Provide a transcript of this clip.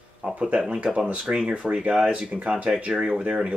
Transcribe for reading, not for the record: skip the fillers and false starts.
I'll put that link up on the screen here for you guys. You can contact Jerry over there and he'll